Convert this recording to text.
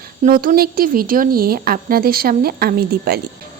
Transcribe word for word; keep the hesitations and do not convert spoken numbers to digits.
নতুন একটি ভিডিও নিয়ে আপনাদের সামনে আমি দীপালি।